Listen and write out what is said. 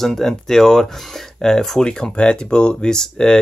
And they are fully compatible with